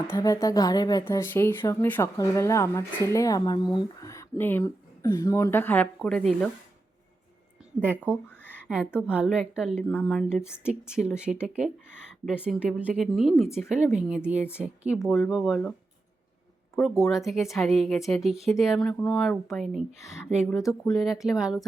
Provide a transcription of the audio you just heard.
মাথা ব্যথা, ঘাড়ে ব্যথা, সেই সঙ্গে সকালবেলা আমার ছেলে আমার মনটা খারাপ করে দিল। দেখো এত ভালো একটা আমার লিপস্টিক ছিল, সেটাকে ড্রেসিং টেবিল থেকে নিয়ে নিচে ফেলে ভেঙে দিয়েছে। কি বলবো বলো, পুরো গোড়া থেকে ছাড়িয়ে গেছে, রেখে দেওয়ার মানে কোনো আর উপায় নেই। আর এগুলো তো খুলে রাখলে ভালো।